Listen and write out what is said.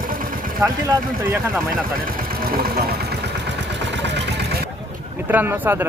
चालतील अजून तरी एखादा महिना चालेल. मित्रांनो, साधारण.